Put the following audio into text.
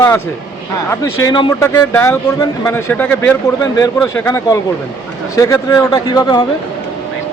আছে, আপনি সেই নম্বরটাকে ডায়াল করবেন, মানে সেটাকে বের করবেন, বের করে সেখানে কল করবেন। সেক্ষেত্রে ওটা কিভাবে হবে?